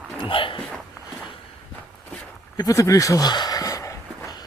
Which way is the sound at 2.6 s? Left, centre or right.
Left.